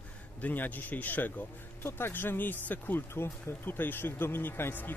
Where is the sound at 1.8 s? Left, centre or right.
Left.